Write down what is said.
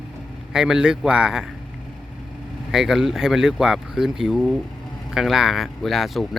ให้มันลึกกว่าฮะ ให้มันลึกกว่าพื้นผิวข้างล่างฮะเวลาสูบ